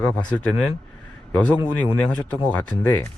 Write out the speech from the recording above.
제가 봤을 때는 여성분이 운행하셨던 것 같은데.